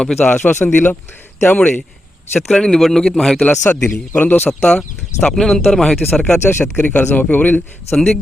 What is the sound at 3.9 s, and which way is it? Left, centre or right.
Speech, left.